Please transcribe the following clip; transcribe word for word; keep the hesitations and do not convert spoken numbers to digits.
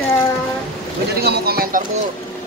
Bu jadi nggak mau komentar, Bu?